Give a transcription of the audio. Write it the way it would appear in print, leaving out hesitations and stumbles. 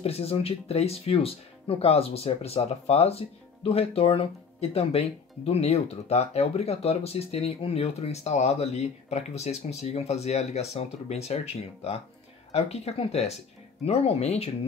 Precisam de três fios. No caso, você vai precisar da fase, do retorno e também do neutro, tá? É obrigatório vocês terem um neutro instalado ali para que vocês consigam fazer a ligação tudo bem certinho, tá? Aí o que que acontece? Normalmente,